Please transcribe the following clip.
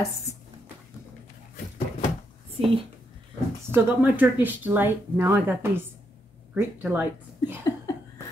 See, still got my Turkish Delight. Now I got these Greek Delights. Yeah.